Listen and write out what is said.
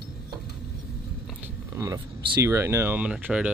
I'm gonna see right now. I'm gonna try to